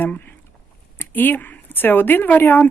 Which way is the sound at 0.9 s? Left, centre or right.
Left.